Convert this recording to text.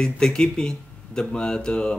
They give me the